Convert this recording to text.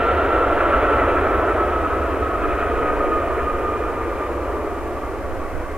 (no speech)